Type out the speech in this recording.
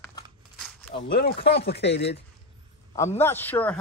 A little complicated. I'm not sure.